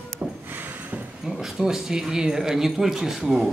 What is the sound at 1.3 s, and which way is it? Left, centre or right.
Speech, centre.